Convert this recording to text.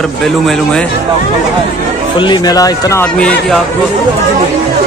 बेलू मेलू में फुल्ली मेला, इतना आदमी है कि आपको।